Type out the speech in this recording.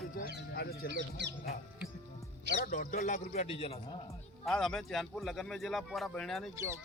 છે આજે છેલ્લો. હા, અરે 1.5-1.5 લાખ રૂપિયા ડીજેના છે. હા, અમે ચેનપુર લગ્નમાં જેલા પોરા બહેણાની.